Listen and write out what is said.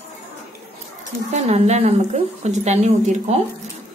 இப்போ நல்லா நமக்கு கொஞ்சம் தண்ணி ஊற்றிருக்கோம்.